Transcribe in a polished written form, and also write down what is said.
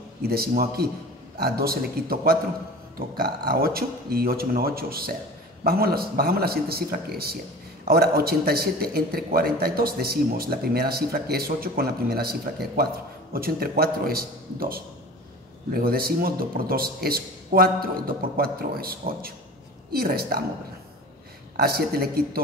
Y decimos aquí, a 12 le quito 4, toca a 8 y 8 menos 8, 0. Bajamos la siguiente cifra que es 7. Ahora, 87 entre 42, decimos la primera cifra que es 8 con la primera cifra que es 4. 8 entre 4 es 2. Luego decimos 2 por 2 es 4 y 2 por 4 es 8. Y restamos, ¿verdad? A 7 le quito